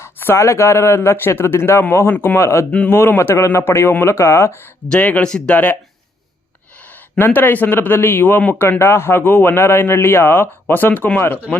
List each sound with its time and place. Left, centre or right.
0.0 s a sound: left
0.4 s a man's voice: left
2.4 s speech: left
2.7 s speech: left
3.0 s a man's voice: left
4.9 s speech: left
6.7 s speech: left
8.8 s a man's voice: left